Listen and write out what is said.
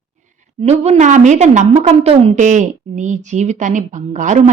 నువ్వు నా మీద నమ్మకంతో ఉంటే నీ జీవితాన్ని బంగారు.